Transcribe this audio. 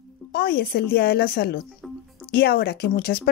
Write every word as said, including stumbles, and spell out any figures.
Hoy es el Día de la Salud y ahora que muchas